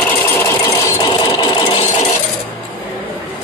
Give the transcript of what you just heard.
(no speech)